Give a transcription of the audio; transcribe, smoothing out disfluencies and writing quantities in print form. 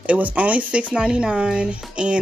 It was only $6.99, and